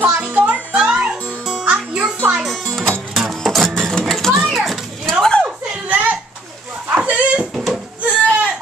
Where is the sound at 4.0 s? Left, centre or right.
Centre.